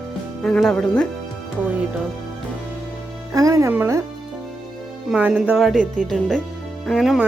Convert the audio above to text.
ഞങ്ങളവിടുന്ന് പോയി കേട്ടോ. അങ്ങനെ നമ്മൾ മാനന്തവാടി എത്തിയിട്ടുണ്ട്. അങ്ങനെ.